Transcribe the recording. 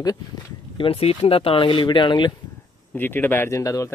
നമുക്ക് ഈവൻ സീറ്റിന്റെ അകത്താണെങ്കിലും ഇവിടെ ആണെങ്കിലും GTയുടെ ബാഡ്ജ് ഉണ്ട്. അതുപോലെ.